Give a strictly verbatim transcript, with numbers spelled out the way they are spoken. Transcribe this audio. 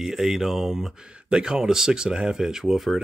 eight ohm. They call it a six and a half inch woofer. It